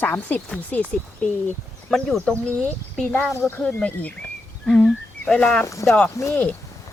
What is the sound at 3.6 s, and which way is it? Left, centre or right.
Speech, centre.